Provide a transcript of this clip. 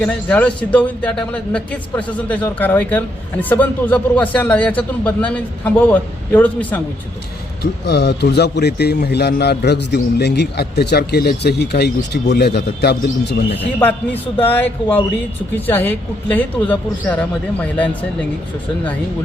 नाही. ज्यावेळेस सिद्ध होईल त्या टायमाला नक्कीच प्रशासन त्याच्यावर कारवाई करेल आणि सबंध तुळजापूरवासियांना याच्यातून बदनामी थांबवावं एवढंच मी सांगू इच्छितो. तुळजापूर येथे महिलांना ड्रग्ज देऊन लैंगिक अत्याचार केल्याच्याही काही गोष्टी बोलल्या जातात, त्याबद्दल तुमचं म्हणणं काय? ही बातमी सुद्धा एक वावडी चुकीची आहे. कुठल्याही तुळजापूर शहरामध्ये महिलांचे लैंगिक शोषण नाही.